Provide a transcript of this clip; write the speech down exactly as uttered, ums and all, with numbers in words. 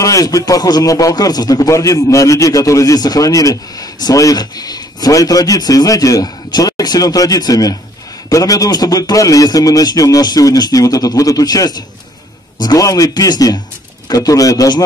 Стараюсь быть похожим на балкарцев, на кабардин, на людей, которые здесь сохранили своих, свои традиции. И знаете, человек силен традициями. Поэтому я думаю, что будет правильно, если мы начнем нашу сегодняшнюю вот, этот, вот эту часть с главной песни, которая должна